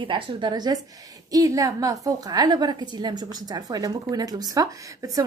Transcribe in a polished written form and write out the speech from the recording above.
10 درجات إلى ما فوق. على بركة الله نمشيو باش نتعرفوا على مكونات الوصفة.